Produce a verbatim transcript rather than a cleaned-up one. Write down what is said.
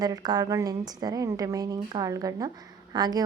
ಒಂದೆರಡು ಕಾಳುಗಳು ನೆನೆಸಿದ್ದಾರೆ, ಇನ್ನು ರಿಮೈನಿಂಗ್ ಕಾಳುಗಳನ್ನ ಹಾಗೆ.